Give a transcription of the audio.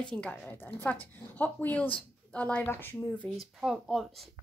I think I read that. In fact, Hot Wheels, a live action movie is probably.